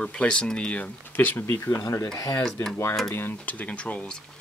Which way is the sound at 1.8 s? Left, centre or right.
Left.